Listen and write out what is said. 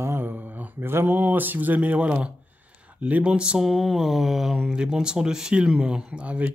Mais vraiment, si vous aimez, voilà, les bandes son de films avec